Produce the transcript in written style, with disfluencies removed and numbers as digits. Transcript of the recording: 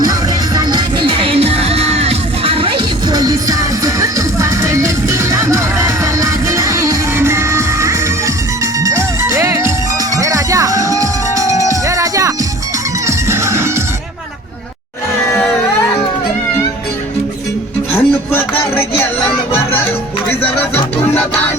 ए ए राजा, ए राजा. हन पदार गेला वर पुरी जरा जपून.